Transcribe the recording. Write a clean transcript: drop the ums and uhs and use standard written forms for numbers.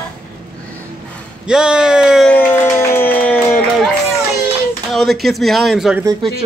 Yay! Lights. Oh, the kids behind so I can take pictures.